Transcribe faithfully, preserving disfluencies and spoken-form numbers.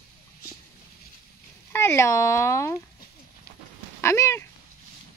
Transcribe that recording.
Hello. Amir.